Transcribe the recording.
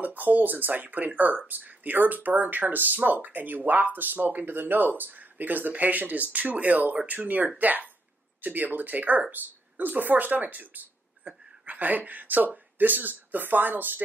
The coals inside, you put in herbs. The herbs burn, turn to smoke, and you waft the smoke into the nose because the patient is too ill or too near death to be able to take herbs. This was before stomach tubes, right? So this is the final stage.